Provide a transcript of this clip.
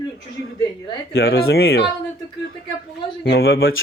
Чужій людині. Знаєте, Я ви нас розумію. поставили в таке положення. Ну, вибачайте.